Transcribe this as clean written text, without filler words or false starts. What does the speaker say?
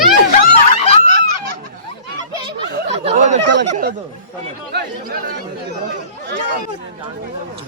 খেলা খেলা তো।